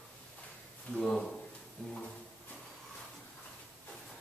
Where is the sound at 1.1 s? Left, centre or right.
Centre.